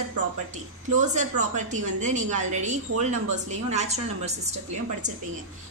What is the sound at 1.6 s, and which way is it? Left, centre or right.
A woman's voice, centre.